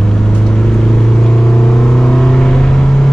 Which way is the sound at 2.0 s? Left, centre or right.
Centre.